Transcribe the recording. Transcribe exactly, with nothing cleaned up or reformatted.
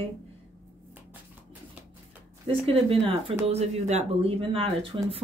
This could have been a, for those of you that believe in that, a twin